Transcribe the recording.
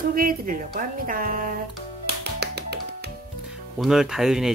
소개해드리려고 합니다. 오늘 다율이네.